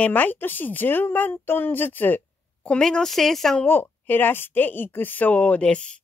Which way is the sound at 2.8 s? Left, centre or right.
Centre.